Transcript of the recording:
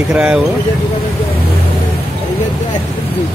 दिख रहा है वो।